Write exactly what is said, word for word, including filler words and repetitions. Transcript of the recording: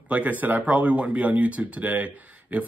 Like I said, I probably wouldn't be on YouTube today if